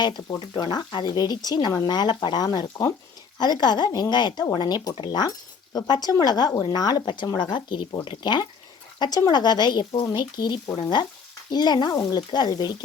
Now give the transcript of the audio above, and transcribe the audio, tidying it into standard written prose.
வெங்காயத்தை போட்டுட்டோன்னா அது வெடித்து நம்ம மேலே படாமல் இருக்கும். அதுக்காக வெங்காயத்தை உடனே போட்டுடலாம். இப்போ பச்சை மிளகா ஒரு 4 பச்சை மிளகா கீரி போட்டிருக்கேன். பச்சை மிளகாவை எப்போவுமே கீரி போடுங்க, இல்லைன்னா உங்களுக்கு அது வெடிக்க.